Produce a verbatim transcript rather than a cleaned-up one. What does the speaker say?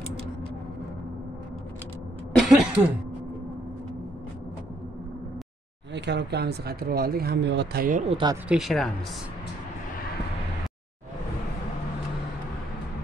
Mana korobkamizni qatirib oldik, hamma yog'i tayyor, o'tatib tekshiramiz.